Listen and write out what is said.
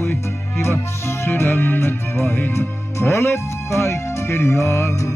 Kivat sydämet vain, olet kaikkeni.